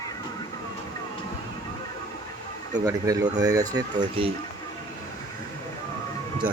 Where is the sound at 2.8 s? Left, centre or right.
Centre.